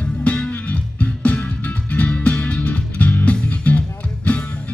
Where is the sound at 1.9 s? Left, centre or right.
Left.